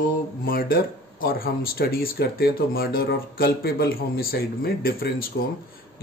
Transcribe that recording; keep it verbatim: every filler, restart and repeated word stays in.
Murder और हम studies करते हैं तो मर्डर और कल्पेबल होमिसाइड में डिफरेंस को हम।